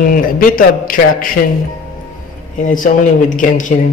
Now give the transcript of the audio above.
A bit of traction, and it's only with Genshin.